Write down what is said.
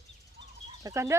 ไปก่อนเด้อ